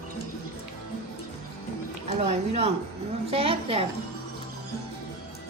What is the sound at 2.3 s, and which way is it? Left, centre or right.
A woman's voice, centre.